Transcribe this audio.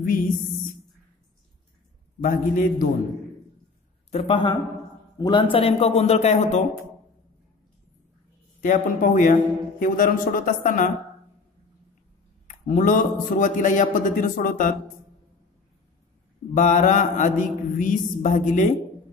20 भागिले 2. तर पहा, मुलांचा नेमका गोंधळ काय होतो ते आपण पाहूया. हे उदाहरण सोडवत असताना मुलं सुरुवातीला या पद्धतीने सोडवतात, 12 अधिक 20 भागिले.